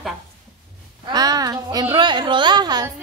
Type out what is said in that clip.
Ah, en rodajas.